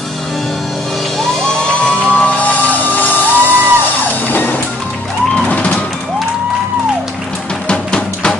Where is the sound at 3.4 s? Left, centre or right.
Right.